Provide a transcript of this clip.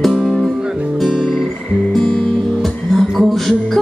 На коже.